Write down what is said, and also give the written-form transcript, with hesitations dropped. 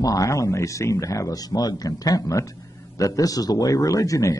Smile and they seem to have a smug contentment that this is the way religion